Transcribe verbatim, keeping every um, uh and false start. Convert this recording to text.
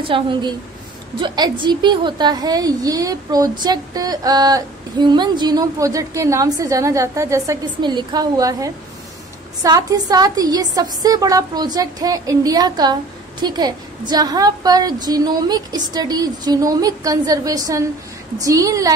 चाहूंगी। जो H G P होता है, ये project human genome project के नाम से जाना जाता है, जैसा कि इसमें लिखा हुआ है। साथ ही साथ ये सबसे बड़ा प्रोजेक्ट है इंडिया का, ठीक है, जहां पर genomic study, genomic conservation, gene।